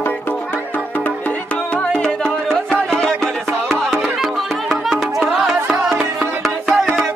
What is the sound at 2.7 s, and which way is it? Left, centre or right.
Music, centre.